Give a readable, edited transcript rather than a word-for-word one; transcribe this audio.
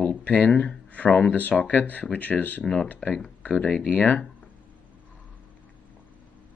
Pin from the socket, which is not a good idea.